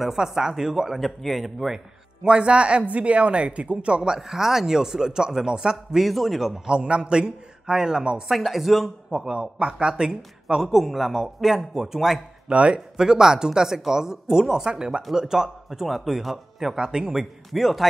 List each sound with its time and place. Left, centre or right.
0.0 s speech: centre
1.0 s a man's voice: centre
2.2 s speech: right
4.2 s speech: centre
5.9 s a man's voice: centre
6.6 s a man's voice: right
8.3 s a man's voice: centre
9.1 s a man's voice: right
10.6 s a man's voice: centre
12.4 s speech: right; by 16.7 s centre
16.7 s speech: centre
17.5 s a man's voice: centre